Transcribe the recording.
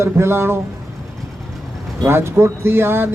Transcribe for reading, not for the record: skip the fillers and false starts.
ફેલાણો. રાજકોટથી આ.